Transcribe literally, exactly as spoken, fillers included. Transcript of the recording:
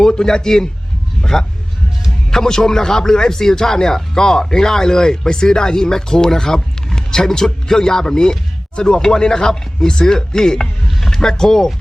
ตุนยาจีนนะครับ ท่านผู้ชมนะครับหรือ FC ชาติเนี่ยก็ง่ายๆเลยไปซื้อได้ที่แมคโครนะครับ ใช้เป็นชุดเครื่องยาแบบนี้ สะดวกทุกวันนี้นะครับ มีซื้อที่ แมคโคร